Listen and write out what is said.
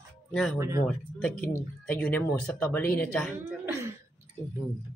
หน้าโหดๆแต่กินแต่อยู่ในโหมดสตรอเบอรี่นะจ๊ะ อื้อหือ